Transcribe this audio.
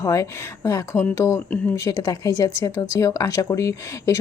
হয়। এখন তো সেটা দেখাই যাচ্ছে। তো যাই হোক, আশা করি।